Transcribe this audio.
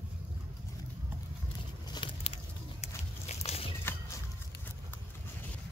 (no speech)